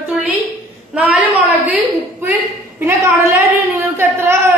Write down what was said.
വെളുത്തുള്ളി, 4 മുളക്, ഉപ്പ്, പിന്നെ കടല നിങ്ങൾക്ക് എത്ര.